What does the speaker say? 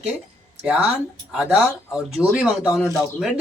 के पैन, आधार और जो भी मांगता उन्होंने डॉक्यूमेंट।